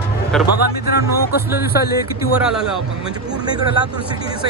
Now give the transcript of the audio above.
तर बघा मित्रांनो, कसलं दिसायले, किती वर आलेलो आपण, म्हणजे पूर्ण इकडे लातूर सिटी दिसायली.